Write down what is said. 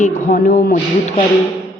ঘন মজবুত করে।